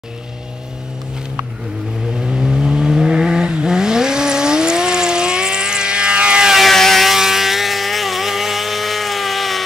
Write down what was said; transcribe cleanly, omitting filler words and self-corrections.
(no speech)